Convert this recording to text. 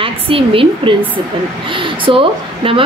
Maximin principle. So நம்ம